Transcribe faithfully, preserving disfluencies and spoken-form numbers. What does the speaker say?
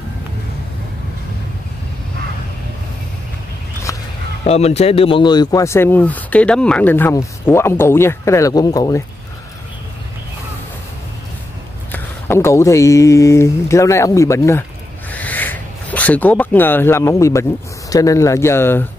À, mình sẽ đưa mọi người qua xem cái đám mãn đình hồng của ông cụ nha. Cái đây là của ông cụ này. Ông cụ thì lâu nay ông bị bệnh rồi, sự cố bất ngờ làm ông bị bệnh, cho nên là giờ.